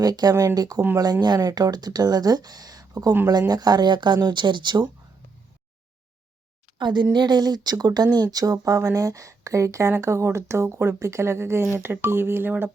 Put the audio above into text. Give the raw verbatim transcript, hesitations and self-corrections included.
വെക്കാൻ വേണ്ടി കുമ്പളങ്ങയാണ് കേട്ടോ എടുത്തിട്ടുള്ളത്. അപ്പോൾ കുമ്പളങ്ങ കറിയാക്കാമെന്ന് വിചാരിച്ചു. അതിന്റെ ഇടയിൽ ഇച്ചുക്കുട്ടൻ നീച്ചു. അപ്പോൾ അവന് കഴിക്കാനൊക്കെ കൊടുത്തു. കുളിപ്പിക്കലൊക്കെ കഴിഞ്ഞിട്ട് ടി വിയിൽ ഇവിടെ.